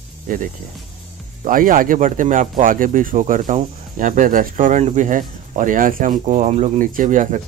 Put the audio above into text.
ये देखिए। तो आइए आगे बढ़ते, मैं आपको आगे भी शो करता हूँ। यहाँ पे रेस्टोरेंट भी है और यहाँ से हम लोग नीचे भी आ सकते।